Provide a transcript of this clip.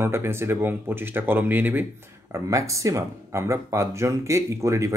15টা pencil এবং 25টা কলম নিয়ে নেবে। আর ম্যাক্সিমাম আমরা 5 জনকে ইকুয়ালি ডিভাইড।